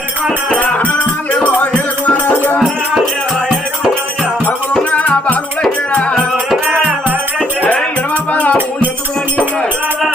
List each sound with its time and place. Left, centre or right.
0.5 s music: left
4.8 s music: left
7.6 s music: left